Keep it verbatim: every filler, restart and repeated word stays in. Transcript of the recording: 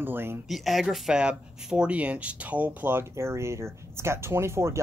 The Agri-Fab forty inch toe plug aerator. It's got twenty-four